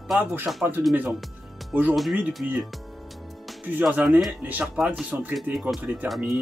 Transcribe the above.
Pas vos charpentes de maison. Aujourd'hui, depuis plusieurs années, les charpentes ils sont traitées contre les termites.